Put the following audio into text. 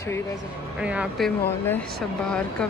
और यहाँ पे मॉल है, सब बाहर का।